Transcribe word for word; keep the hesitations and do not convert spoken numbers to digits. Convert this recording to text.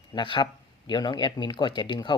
นะครับ เดี๋ยวน้องแอดมินก็จะดึงเข้า